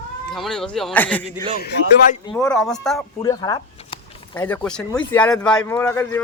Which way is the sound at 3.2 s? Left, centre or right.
Centre.